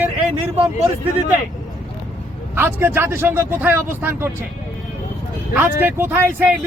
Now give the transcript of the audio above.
এই নির্মম পরিস্থিতিতে আজকে জাতিসংঘ কোথায় অবস্থান করছে? আজকে কোথায় সেই?